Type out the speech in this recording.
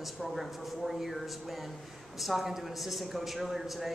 This program for 4 years. When I was talking to an assistant coach earlier today.